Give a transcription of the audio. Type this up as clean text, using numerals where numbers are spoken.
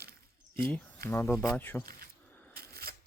І на додачу.